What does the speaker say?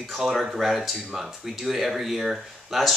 We call it our Gratitude Month. We do it every year. Last